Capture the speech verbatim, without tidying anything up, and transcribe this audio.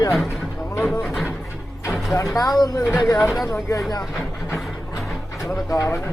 നമ്മളൊന്ന് രണ്ടാമതൊന്ന് ഇതിലെ കയറാൻ നോക്കി കഴിഞ്ഞാൽ നമ്മളത് കറങ്ങും.